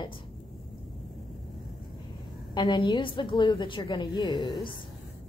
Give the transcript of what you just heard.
And then use the glue that you're going to use.